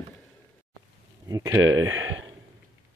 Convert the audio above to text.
Okay.